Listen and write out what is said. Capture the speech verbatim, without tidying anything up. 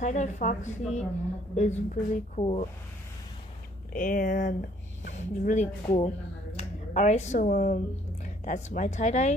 Tie-dye Foxy is really cool and really cool. Alright, so um, that's my tie-dye.